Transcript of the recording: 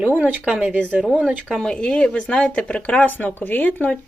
Малюночками, візеруночками. І, ви знаєте, прекрасно квітнуть.